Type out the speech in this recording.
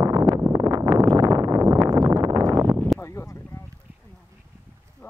Oh, you got three.